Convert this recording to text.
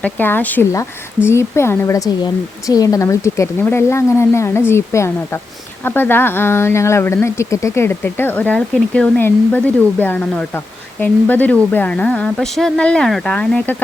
Cash ഇല്ല, GPay ആണ് ഇവിടെ ചെയ്യേണ്ടത് നമ്മൾ ടിക്കറ്റിന്. ഇവിടെ എല്ലാം അങ്ങനെ തന്നെയാണ്, GPay ആണ് കേട്ടോ. അപ്പോൾ അതാ ഞങ്ങൾ അവിടുന്ന് ടിക്കറ്റൊക്കെ എടുത്തിട്ട് ഒരാൾക്ക് എനിക്ക് തോന്നുന്നു 80 രൂപയാണെന്ന് കേട്ടോ. 80 രൂപയാണ്. പക്ഷേ നല്ലതാണ് കേട്ടോ. ആനയൊക്കെ.